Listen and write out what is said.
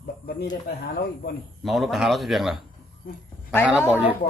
บัดนี้ได้ไปหาเราอีกบ่นี่ เมารถไปหาเราสิเพียงล่ะ ไปหาเราบอกอีก